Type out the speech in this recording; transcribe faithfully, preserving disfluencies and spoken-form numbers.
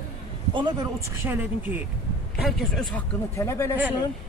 Ona görə o çıxışı elədim ki, hər kəs öz haqqını tələb eləsin.